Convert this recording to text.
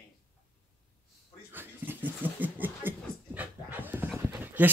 But he's refused to do so. Yes.